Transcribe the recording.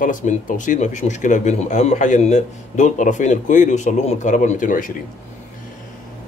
خالص من التوصيل، مفيش مشكلة بينهم. اهم حاجة ان دول طرفين ال coil يوصل لهم الكهرباء ال 220.